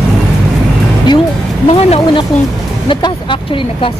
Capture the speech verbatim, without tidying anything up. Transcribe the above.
Yung mga nauna kong, nagkas, actually, nagkas